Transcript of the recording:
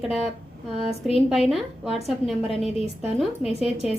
ఇక్కడ స్క్రీన్ పైన WhatsApp number అనేది ఇస్తాను, మెసేజ్ చేసి.